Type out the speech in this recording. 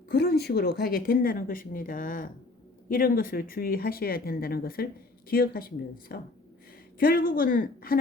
그런 식으로 가게 된다는 것입니다. 이런 것을 주의하셔야 된다는 것을 기억하시면서 결국은.